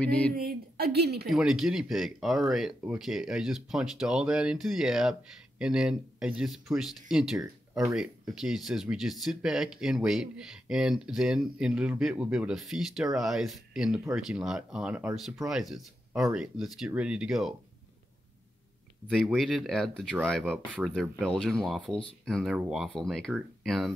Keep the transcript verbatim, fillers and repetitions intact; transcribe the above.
We need, need a guinea pig. You want a guinea pig? All right. Okay. I just punched all that into the app, and then I just pushed enter. All right. Okay. It says we just sit back and wait, and then in a little bit we'll be able to feast our eyes in the parking lot on our surprises. All right. Let's get ready to go. They waited at the drive up for their Belgian waffles and their waffle maker, and